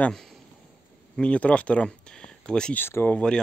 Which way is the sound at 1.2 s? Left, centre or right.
Left.